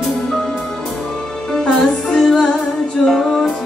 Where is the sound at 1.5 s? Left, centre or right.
Centre.